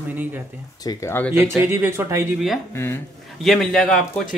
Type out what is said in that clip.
महीने ही कहते हैं। ठीक है, आगे ये 6 GB 128 GB है। ये मिल जाएगा आपको।